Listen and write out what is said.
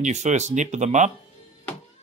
You first nip them up.